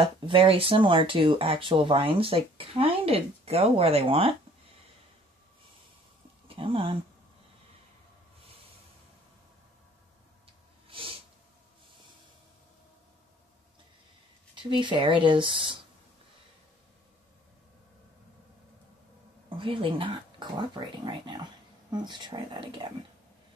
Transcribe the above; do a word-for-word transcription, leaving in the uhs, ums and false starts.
Very similar to actual vines. They kind of go where they want. Come on. To be fair, it is really not cooperating right now. Let's try that again.